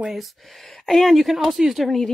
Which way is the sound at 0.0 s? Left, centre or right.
Centre.